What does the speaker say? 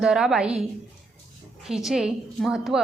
सुंदराबाई हिचे महत्त्व.